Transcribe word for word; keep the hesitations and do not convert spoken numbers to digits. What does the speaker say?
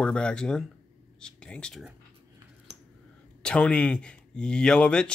Quarterbacks in. It's gangster. Tony Yelovich.